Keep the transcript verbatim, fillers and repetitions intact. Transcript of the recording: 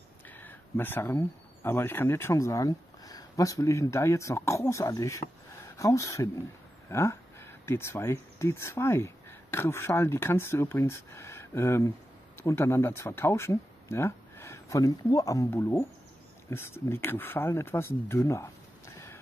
Messern. Aber ich kann jetzt schon sagen, was will ich denn da jetzt noch großartig rausfinden? Ja? D zwei, D zwei. Griffschalen, die kannst du übrigens ähm, untereinander zwar tauschen, ja? Von dem Urambulo ist die Griffschalen etwas dünner.